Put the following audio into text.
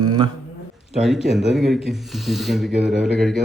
കഴിക്കാം, എന്തായാലും കഴിക്കും. ചിരിക്കൊണ്ടിരിക്കാതെ രാവിലെ കഴിക്കാതെ.